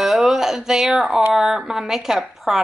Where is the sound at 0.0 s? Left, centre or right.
Centre.